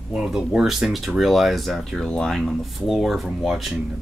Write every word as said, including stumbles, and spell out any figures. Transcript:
One of the worst things to realize after you're lying on the floor from watching a